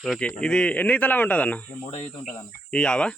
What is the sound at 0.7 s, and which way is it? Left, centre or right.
Speech, left.